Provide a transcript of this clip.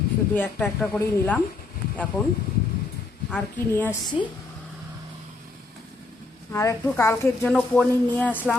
শুধু একটা একটা করেই নিলাম। এখন আর কি নিয়ে আসছি, আর একটু কালকের জন্য পনির নিয়ে আসলাম।